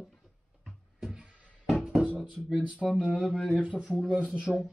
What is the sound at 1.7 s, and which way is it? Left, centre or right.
Music, centre.